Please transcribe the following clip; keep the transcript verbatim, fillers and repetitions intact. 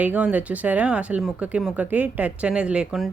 ఉందో చూసారా, అసలు ముక్కకి ముక్కకి టచ్ అనేది లేకుండా.